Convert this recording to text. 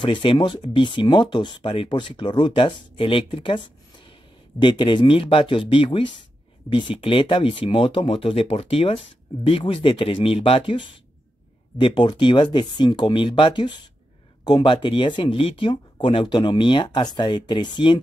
Ofrecemos bicimotos para ir por ciclorrutas eléctricas de 3000 vatios Biwis, bicicleta, bicimoto, motos deportivas, Biwis de 3000 vatios, deportivas de 5000 vatios, con baterías en litio con autonomía hasta de 300